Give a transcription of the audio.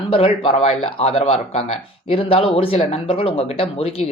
நண்பர்கள் பரவாயில்ல, ஆதரவாக இருக்காங்க. இருந்தாலும் ஒரு சில நண்பர்கள் உங்ககிட்ட முறுக்கி.